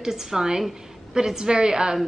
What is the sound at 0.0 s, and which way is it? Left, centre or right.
A woman's voice, centre.